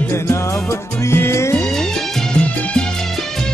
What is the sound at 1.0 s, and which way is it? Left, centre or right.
Music, left.